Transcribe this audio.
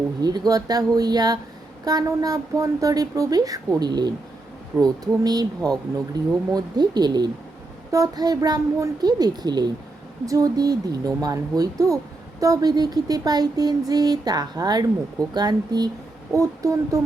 বহির্গতা হইয়া কাননাভ্যন্তরে প্রবেশ করিলেন। প্রথমে ভগ্নগৃহ মধ্যে গেলেন, তথায় ব্রাহ্মণকে দেখিলেন। যদি দিনমান হইত তবে দেখিতে পাইতেন যে তাহার মুখকান্তি অত্যন্ত।